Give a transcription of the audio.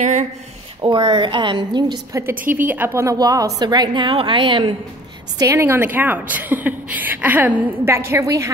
Or you can just put the TV up on the wall. So right now I am standing on the couch. Back here we